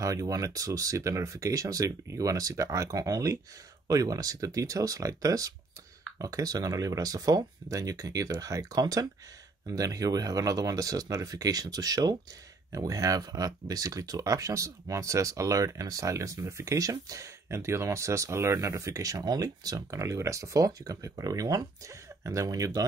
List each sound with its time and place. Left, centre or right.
0.0 s speech: right